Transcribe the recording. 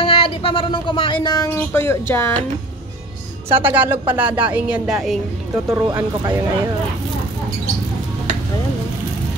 Mga di pa marunong kumain ng tuyo dyan. Sa Tagalog pala, daing yan, daing. Tuturuan ko kayo ngayon. Ayan, oh.